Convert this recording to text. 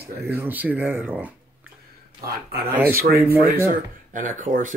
You don't see that at all. An ice cream freezer, and of course.